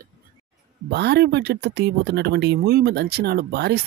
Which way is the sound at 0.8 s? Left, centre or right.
Right.